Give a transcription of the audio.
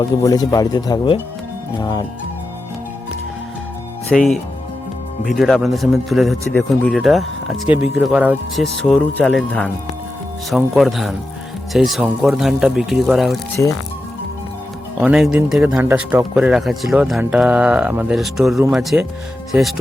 বলেছে বাড়িতে থাকবে। আর সেই ভিডিওটা আপনাদের সামনে তুলে ধরছি, দেখুন ভিডিওটা। আজকে বিক্রি করা হচ্ছে সরু চালের ধান, শঙ্কর ধান। সেই শঙ্কর ধানটা বিক্রি করা হচ্ছে। অনেক দিন থেকে ধানটা স্টক করে রাখা ছিল। ধানটা আমাদের স্টোর রুম আছে, সেই।